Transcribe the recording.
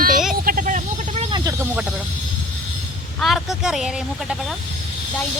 മൂക്കട്ടപ്പഴം, മൂക്കട്ടപ്പഴം കാണിച്ചു കൊടുക്കും. മൂക്കട്ടപ്പഴം ആർക്കൊക്കെ അറിയാലേ? മൂക്കട്ടപ്പഴം. അതിന്റെ.